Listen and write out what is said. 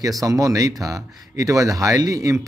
यह संभव नहीं था। It was highly.